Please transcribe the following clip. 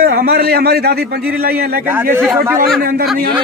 हमारे लिए हमारी दादी पंजीरी लाई है, लेकिन ये सिक्योरिटी वालों ने अंदर नहीं आने।